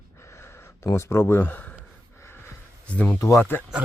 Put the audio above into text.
Тому спробую здемонтувати.